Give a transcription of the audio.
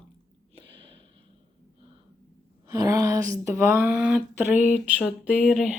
Раз, два, три, чотири.